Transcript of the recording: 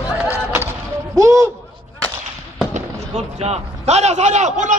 Bum! Záda, záda, podle.